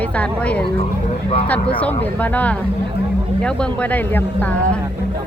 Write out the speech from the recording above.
สารบ่เห็น ท่านผู้ชมเห็นบ่เนาะ เดี๋ยวเบิ่งบ่ได้เหลี่ยมตา